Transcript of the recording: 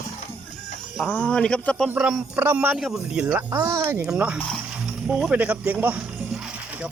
นี่ครับจะประมาณนี้ครับผมดีละนี่ครับเนาะ บู๊เป็นไงครับเจ๋งบ่ ครับ